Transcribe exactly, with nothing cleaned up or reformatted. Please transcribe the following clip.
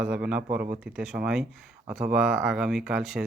যাবে না, পরবর্তীতে সময় অথবা আগামীকাল শেষ।